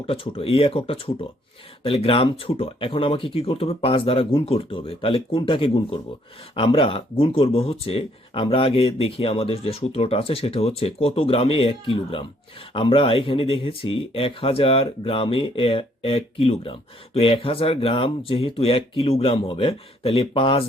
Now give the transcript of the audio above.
ছোট, এই এককটা ছোট, তাহলে গ্রাম ছোট। এখন আমাকে কি করতে হবে? 5 দ্বারা গুণ করতে হবে। তাহলে কোনটাকে গুণ করব? আমরা গুণ করব হচ্ছে, আমরা আগে দেখি আমাদের যে সূত্রটা আছে সেটা হচ্ছে কত গ্রামে 1 কিলোগ্রাম। আমরা এখানে দেখেছি 1000 গ্রামে 1 কিলোগ্রাম। তো 1000 গ্রাম যেহেতু 1 কিলোগ্রাম হবে, তাহলে 5